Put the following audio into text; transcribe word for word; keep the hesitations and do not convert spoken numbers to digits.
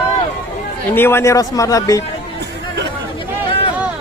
Iniwan ni Rosmar na vape.